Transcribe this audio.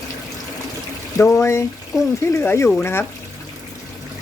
โดยกุ้งที่เหลืออยู่นะครับ